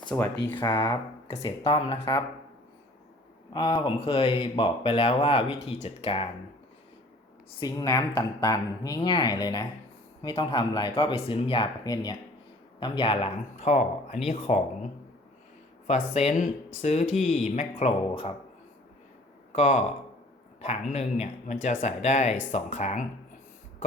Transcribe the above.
สวัสดีครับ เกษตรต้อมนะครับ ผมเคยบอกไปแล้วว่าวิธีจัดการ ซิงค์น้ำตันๆ ง่ายๆเลยนะ ไม่ต้องทำอะไรก็ไปซื้อน้ำยาประเภทนี้ น้ำยาล้างท่อ อันนี้ของ ฟาเซนซื้อที่แมคโครครับ ก็ ถังหนึ่งเนี่ยมันจะใส่ได้2ครั้ง